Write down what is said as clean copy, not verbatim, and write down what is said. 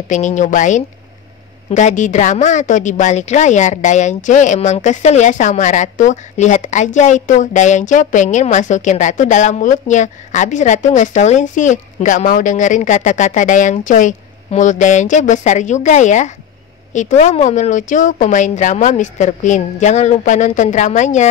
Pengen nyobain. Nggak di drama atau di balik layar, Dayang Choi emang kesel ya sama Ratu. Lihat aja itu, Dayang Choi pengen masukin Ratu dalam mulutnya. Habis Ratu ngeselin sih, nggak mau dengerin kata-kata Dayang Choi. Mulut Dayang Choi besar juga ya. Itulah momen lucu pemain drama Mr. Queen. Jangan lupa nonton dramanya.